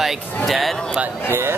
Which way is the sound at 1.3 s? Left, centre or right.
Right.